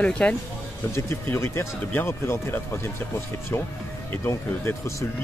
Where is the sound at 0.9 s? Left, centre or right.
Left.